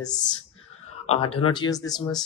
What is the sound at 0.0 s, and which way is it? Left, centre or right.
Speech, centre.